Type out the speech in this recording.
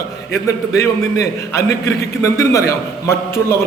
എന്നിട്ട് ദൈവം നിന്നെ അനുഗ്രഹിക്കുന്ന എന്തിനെന്നറിയാം? മറ്റുള്ളവർ.